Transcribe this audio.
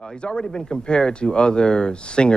He's already been compared to other singers.